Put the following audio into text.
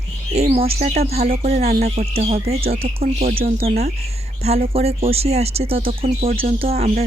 এই মশলাটা ভালো করে রান্না করতে হবে, যতক্ষণ পর্যন্ত না ভালো করে কষিয়ে আসছে ততক্ষণ পর্যন্ত আমরা।